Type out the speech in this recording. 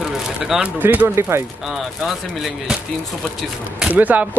रुपये में दुकान 325। हाँ, कहाँ से मिलेंगे 325 में। तो वैसे आपको।